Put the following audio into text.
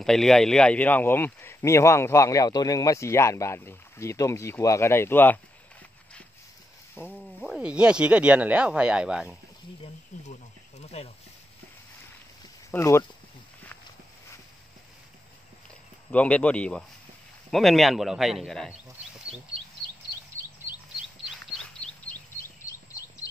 ไปเรื่อยเรื่อยพี่น้องผม มีห้องท้องแล้วตัวหนึ่งมาสี่ย่านบาดนี่ ยีต้มยีขัวก็ได้ตัว โอ้ย เงี้ยขี้กระเดียนนั่นแหล้ว ไผอ้ายบาดนี่ ขี้เดียนมันหลุดเอา ไปมาใส่หรอ มันหลุด ดวงเบ็ดบ่ดีบ่ บ่แม่นแม่นบ่ล่ะไผนี่ก็ได้